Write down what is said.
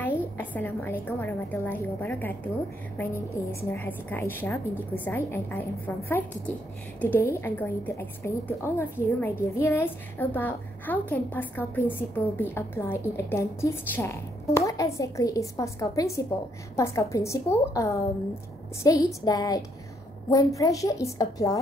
Hi, Assalamualaikum warahmatullahi wabarakatuh. My name is Nur Haziqah Aisyah binti Kuzai and I am from 5KK. Today, I'm going to explain to all of you, my dear viewers, about how can Pascal principle be applied in a dentist chair. What exactly is Pascal principle? Pascal principle states that when pressure is applied